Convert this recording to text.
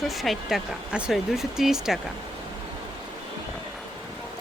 60 টাকা, সরি 230 টাকা।